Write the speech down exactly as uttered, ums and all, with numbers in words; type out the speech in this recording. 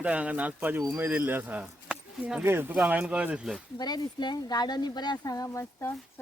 हांगा नाचपाची उमेद येयल्ली आसा. ओके, तुका हांगा येवन कशें दिसलें? बरें दिसलें, गार्डनूय बरें आसा हांगा मस्त.